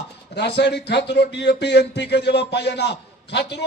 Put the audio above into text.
રાસાયણિક ખાતરો DAP, NPK જેવા પાયાના ખાતરો.